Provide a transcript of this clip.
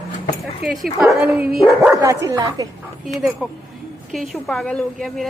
केशी पागल हुई हुई है चिल्ला चिल्ला के, ये देखो केशु पागल हो गया मेरा।